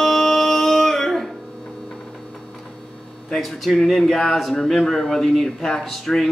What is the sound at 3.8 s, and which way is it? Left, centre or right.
Speech, centre.